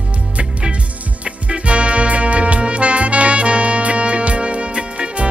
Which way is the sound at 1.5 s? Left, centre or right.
Right.